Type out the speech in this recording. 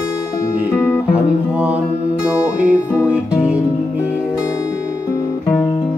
Niềm hân hoan nỗi vui triền miên.